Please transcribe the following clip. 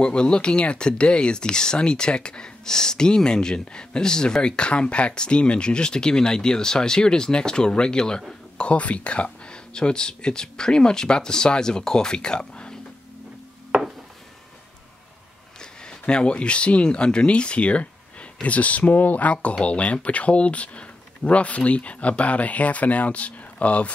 What we're looking at today is the Sunnytech steam engine. Now this is a very compact steam engine, just to give you an idea of the size. Here it is next to a regular coffee cup. So it's pretty much about the size of a coffee cup. Now what you're seeing underneath here is a small alcohol lamp which holds roughly about a half an ounce of